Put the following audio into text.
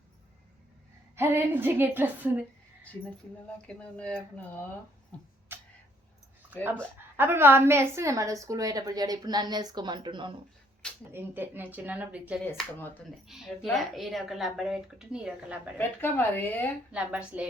అరే, నిజంగా ఎట్లా వస్తుంది? చిన్న పిల్లలకి నువ్వు. అప్పుడు మా మమ్మీ వేస్తుంది మళ్ళీ స్కూల్ పోయేటప్పుడు జడ. ఇప్పుడు నన్ను వేసుకోమంటున్నాను. ఇంతే, నేను చిన్నప్పుడు ఇట్లనే వేసుకొని పోతుంది. ఎట్లా? ఈడ ఒక లబ్బడి పెట్టుకుంటున్నా, ఈడ ఒక లబ్బడి. పెట్టుకో మరి. లబ్బర్స్ లేవు.